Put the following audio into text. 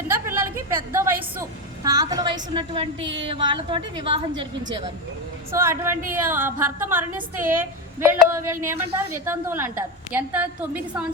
చిన్న పిల్లలకి పెద్ద వయస్సు, తాతల వయసు ఉన్నటువంటి వాళ్ళతోటి వివాహం జరిపించేవారు. సో అటువంటి భర్త మరణిస్తే వీళ్ళని ఏమంటారు? వితంతువులు అంటారు. ఎంత 9 సంవత్సరాలు.